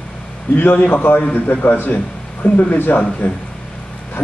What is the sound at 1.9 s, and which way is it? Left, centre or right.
A man's voice, left.